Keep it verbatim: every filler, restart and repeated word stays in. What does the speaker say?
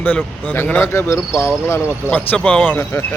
എന്തായാലും നിങ്ങളുടെ ഞങ്ങളൊക്കെ വെറും പാവങ്ങളാണ് മക്കളെ. പച്ചപ്പാവാണ്.